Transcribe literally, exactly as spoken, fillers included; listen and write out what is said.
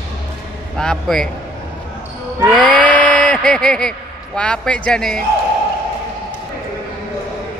Apik. Weh, apik jane.